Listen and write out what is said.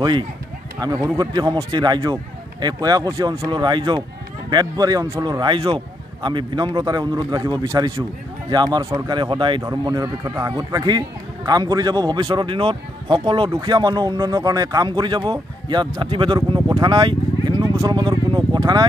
হৈ আমি সৰুক্ষেত্ৰী সমষ্টিৰ ৰাইজক, এই কয়াকুছি অঞ্চলৰ ৰাইজক, বেতবাৰী অঞ্চলৰ ৰাইজক আমি বিনম্ৰতাৰে অনুৰোধ ৰাখিব বিচাৰিছোঁ যে আমাৰ চৰকাৰে সদায় ধৰ্ম নিৰপেক্ষতা আগত ৰাখি কাম কৰি যাব। ভৱিষ্যতৰ দিনত সকলো দুখীয়া মানুহ উন্নয়নৰ কাৰণে কাম কৰি যাব। ইয়াত জাতিভেদৰ কোনো কথা নাই, হিন্দু মুছলমানৰ কোনো কথা নাই।